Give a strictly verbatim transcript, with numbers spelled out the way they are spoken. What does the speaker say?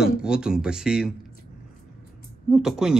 Вот он бассейн. Ну, такой.